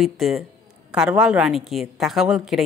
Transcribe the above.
குறித்து கர்வால் ராணிக்கு தகவல்.